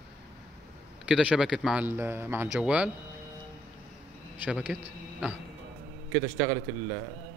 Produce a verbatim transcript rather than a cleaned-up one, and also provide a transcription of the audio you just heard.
كده شبكت مع مع الجوال، شبكت آه كده اشتغلت.